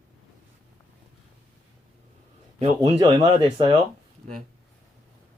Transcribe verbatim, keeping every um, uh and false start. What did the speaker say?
온 지 얼마나 됐어요? 네.